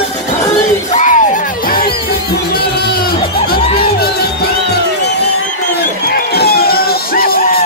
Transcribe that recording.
¡Ay! ¡Ay, qué chulada! ¡Apláudale, Pantaleón!